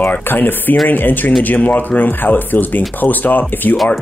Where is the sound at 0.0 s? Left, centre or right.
Left.